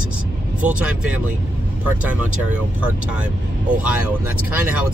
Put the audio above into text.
Full-time family, part-time Ontario, part-time Ohio, and that's kind of how it's